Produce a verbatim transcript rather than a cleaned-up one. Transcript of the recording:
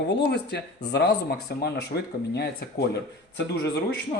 Вологості, зразу максимально швидко міняється колір. Це дуже зручно.